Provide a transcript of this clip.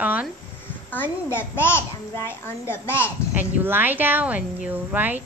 On? On the bed. I'm right on the bed. And you lie down and you write.